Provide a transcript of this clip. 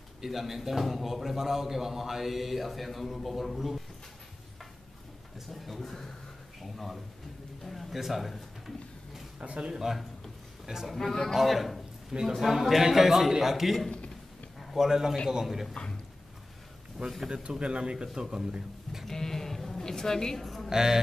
Y también tenemos un juego preparado que vamos a ir haciendo grupo por grupo. ¿Eso? ¿Te gusta? O una vale. ¿Qué sale? ¿Ha salido? Vale. Eso. Ahora, tienes que decir aquí cuál es la mitocondria. ¿Cuál crees tú que es la mitocondria? ¿Esto de aquí?